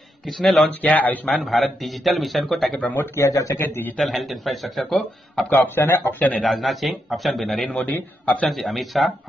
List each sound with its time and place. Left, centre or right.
0.3 s a man's voice: centre
0.8 s a man's voice: left
1.4 s a man's voice: centre
3.0 s speech: left
3.6 s speech: left
4.0 s a man's voice: centre
5.8 s speech: left
6.1 s a man's voice: left
6.4 s a man's voice: centre
7.7 s a man's voice: left
8.5 s a man's voice: centre